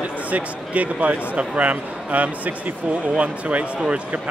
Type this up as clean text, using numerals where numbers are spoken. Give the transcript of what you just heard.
6 gigabytes of RAM, 64 or 128 storage capacity.